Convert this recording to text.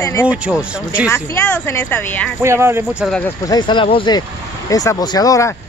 Muchos, muchísimos. Demasiados en esta vía. Muy amable, muchas gracias. Pues ahí está la voz de esa voceadora.